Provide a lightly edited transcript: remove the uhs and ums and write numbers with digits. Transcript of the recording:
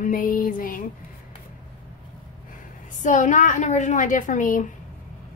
Amazing. So not an original idea for me.